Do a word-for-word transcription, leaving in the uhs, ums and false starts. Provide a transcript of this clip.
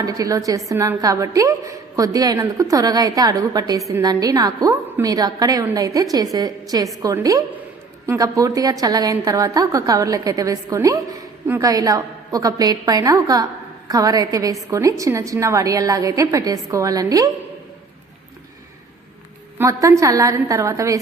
క్వాంటిటీలో చేస్తున్నాను కాబట్టి కొద్దిగా అయినందుకు త్వరగా అయితే అడుగు పట్టేసిందండి నాకు. మీరు అక్కడే ఉండి అయితే చేసే చేసుకోండి. ఇంకా పూర్తిగా చల్లగా అయిన తర్వాత ఒక కవర్లోకి అయితే వేసుకొని, ఇంకా ఇలా ఒక ప్లేట్ పైన ఒక కవర్ అయితే వేసుకొని చిన్న చిన్న వడియల్లాగైతే పెట్టేసుకోవాలండి. మొత్తం చల్లారిన తర్వాత.